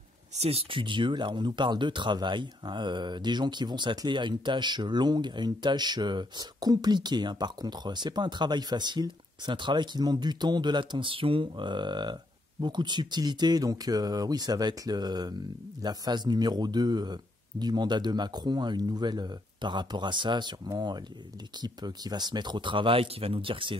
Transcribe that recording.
C'est studieux, là, on nous parle de travail, hein, des gens qui vont s'atteler à une tâche longue, à une tâche compliquée, hein, par contre, c'est pas un travail facile, c'est un travail qui demande du temps, de l'attention, beaucoup de subtilité, donc oui, ça va être la phase numéro 2 du mandat de Macron, hein, une nouvelle par rapport à ça, sûrement l'équipe qui va se mettre au travail, qui va nous dire que c'est